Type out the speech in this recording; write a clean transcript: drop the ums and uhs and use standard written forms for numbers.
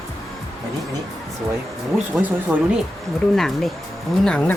ใบนี้ใบนี้สวยอุ้ยสวยสวยสวยดูนี่ มาดูหนังดิ เออหนังหนัง